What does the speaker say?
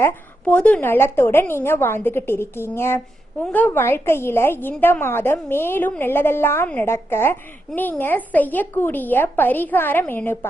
பொது நலத்தோட நீங்க வாழ்ந்துகிட்டு இருக்கீங்க. உங்க வாழ்க்கையில இந்த மாதம் மேலும் நல்லதெல்லாம் நடக்க நீங்க செய்யக்கூடிய பரிகாரம் என்ன?